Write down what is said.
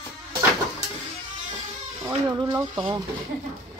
Ôi, lúc lâu to.